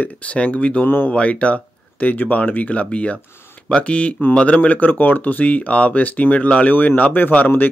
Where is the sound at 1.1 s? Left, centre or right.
Left.